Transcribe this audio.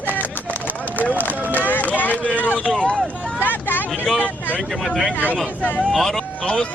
9 రోజు ఇంకో thank you అమ్మా, thank you అమ్మా. ఆరో.